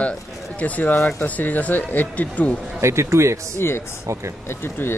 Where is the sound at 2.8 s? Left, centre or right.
Right.